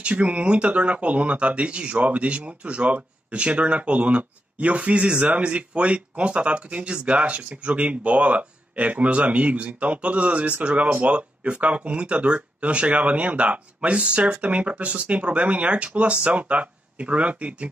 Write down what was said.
Tive muita dor na coluna, tá? Desde jovem, desde muito jovem, eu tinha dor na coluna. E eu fiz exames e foi constatado que eu tenho desgaste. Eu sempre joguei bola com meus amigos. Então, todas as vezes que eu jogava bola, eu ficava com muita dor, eu não chegava nem a andar. Mas isso serve também para pessoas que têm problema em articulação, tá? Tem problema, tem